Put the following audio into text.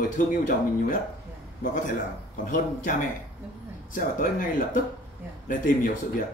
Người thương yêu chồng mình nhiều nhất và có thể là còn hơn cha mẹ, sẽ phải tới ngay lập tức để tìm hiểu sự việc.